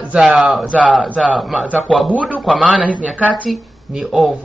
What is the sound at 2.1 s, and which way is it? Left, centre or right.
A man's voice, centre.